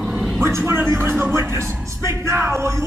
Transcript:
Which one of you is the witness? Speak now or you